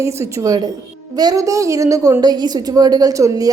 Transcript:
ഈ switch word. വെറുതെ ഇരുന്നു കൊണ്ട് ഈ സ്വിച്ച് വേർഡുകൾ ചൊല്ലിയാൽ.